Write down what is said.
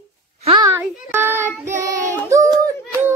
Hi. Birthday to you.